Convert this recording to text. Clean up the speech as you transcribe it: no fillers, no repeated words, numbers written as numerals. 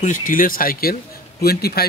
স্টিলের সাইকেল 25।